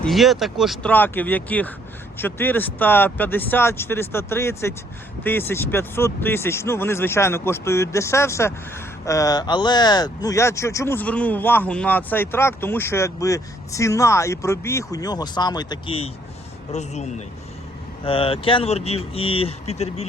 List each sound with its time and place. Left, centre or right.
0.0 s speech: centre; by 20.1 s left